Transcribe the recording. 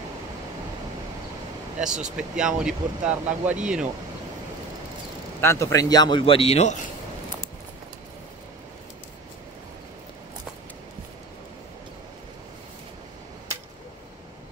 Adesso aspettiamo di portarla a guadino. Tanto prendiamo il guadino.